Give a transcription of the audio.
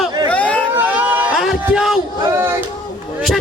আর কেউ।